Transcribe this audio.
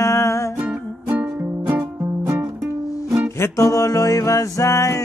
Que todo lo ibas a